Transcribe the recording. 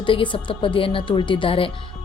ಜೊತೆಗೆ ಸಪ್ತಪದಿಯನ್ನು ತುಳಿದಿದ್ದಾರೆ.